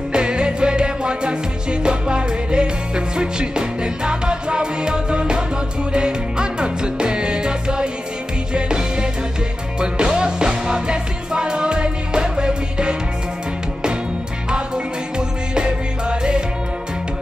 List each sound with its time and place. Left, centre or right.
0.1 s music: right
15.1 s music: right